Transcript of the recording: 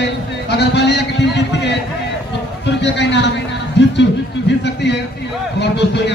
अगर बलिया की टीम जीतती है तो 100 रुपये का इनाम जीत सकती है। और दोस्तों।